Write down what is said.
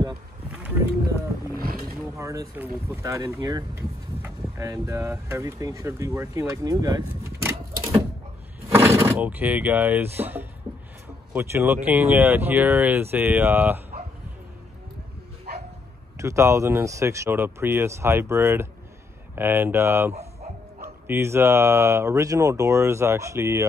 Bring the original harness and we'll put that in here, and everything should be working like new, guys. Okay guys, what you're looking at here is a 2006 Toyota Prius hybrid, and these original doors actually